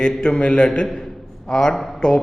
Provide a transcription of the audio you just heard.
ഏറ്റവും മേലിലായിട്ട് add top.